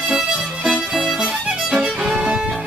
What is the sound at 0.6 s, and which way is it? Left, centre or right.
Violin, centre.